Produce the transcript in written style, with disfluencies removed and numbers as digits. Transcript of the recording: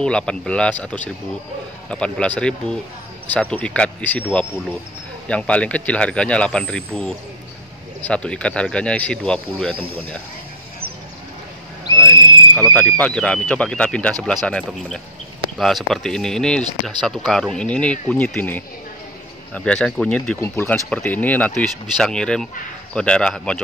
18 atau 18.000 satu ikat isi 20. Yang paling kecil harganya 8.000 satu ikat, harganya isi 20 ya teman-teman ya. Nah ini kalau tadi pagi rame, coba kita pindah sebelah sana ya teman-teman ya. Nah seperti ini sudah satu karung ini kunyit ini. Nah biasanya kunyit dikumpulkan seperti ini, nanti bisa ngirim ke daerah.